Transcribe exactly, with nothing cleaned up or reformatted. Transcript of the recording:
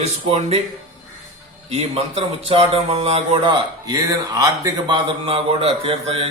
చేసుకోండి. ఈ మంత్రం ఉచ్చాటం వలన కూడా ఏదైనా ఆర్థిక బాధ ఉన్నా కూడా తీర్థం.